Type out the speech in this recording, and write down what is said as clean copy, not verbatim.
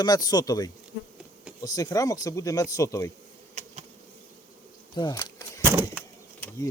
Мед сотовий. Ось цих рамок це буде мед сотовий. Так. Є.